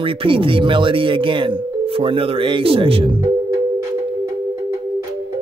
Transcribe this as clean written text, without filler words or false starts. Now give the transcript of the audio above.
Repeat the melody again for another A section.